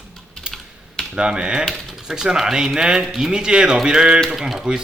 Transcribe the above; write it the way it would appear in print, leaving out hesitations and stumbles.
그 다음에 섹션 안에 있는 이미지의 너비를 조금 바꾸겠습니다.